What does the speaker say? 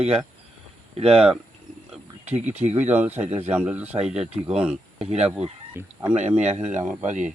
এটা ঠিকই তো আমরা চাইতেছি, আমরা তো চাই এটা ঠিক হন। হীরাপুর আমি এখানে আমার বাড়ি।